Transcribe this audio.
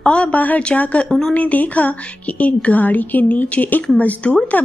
और बाहर जाकर उन्होंने देखा कि एक गाड़ी के नीचे एक मजदूर दबा।